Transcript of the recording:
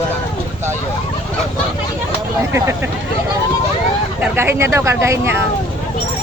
Kargahin niya daw, kargahin niya. Ah.